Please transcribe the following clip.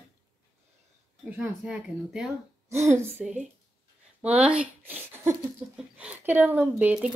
Eu já não sei que é Nutella? Não sei. Mãe. Querendo lamber. Tem